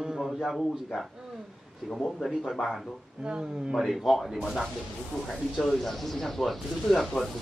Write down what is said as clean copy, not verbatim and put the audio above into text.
Có Yahoo gì cả. Chỉ có mỗi một cái điện thoại bàn thôi. Mà để gọi, để mà đặt được một cái cuộc hẹn đi chơi là cứ tính hàng tuần, thứ tư hàng tuần.